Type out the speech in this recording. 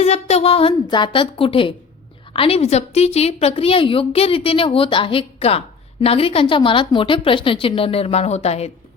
जप्त वाहन जातात कुठे आणि जप्तीची प्रक्रिया योग्य रीतीने होत आहे का? नागरिकांच्या मनात मोठे प्रश्नचिन्ह निर्माण होत आहेत.